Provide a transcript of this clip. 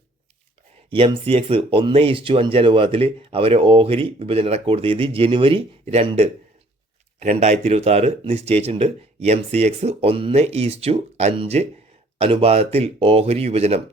MCX 1:5 അനുപാതത്തിൽ അവരെ ഓഹരി വിഭജന റെക്കോർഡ് തീയതി ജനുവരി 2, 2026 നിശ്ചയിച്ചിട്ടുണ്ട്. MCX 1:5 അനുപാതത്തിൽ ഓഹരി വിഭജനം.